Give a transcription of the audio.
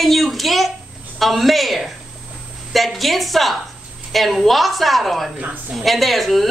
You get a mayor that gets up and walks out on you, and there's